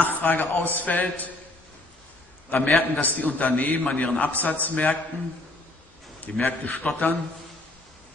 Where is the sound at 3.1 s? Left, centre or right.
Left.